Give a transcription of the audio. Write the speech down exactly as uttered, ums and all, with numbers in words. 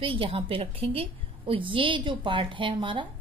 पे यहाँ पे रखेंगे और ये जो पार्ट है हमारा।